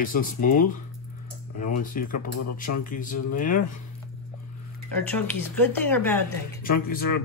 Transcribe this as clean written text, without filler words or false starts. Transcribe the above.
Nice and smooth. I only see a couple little chunkies in there. Are chunkies a good thing or bad thing? Chunkies are a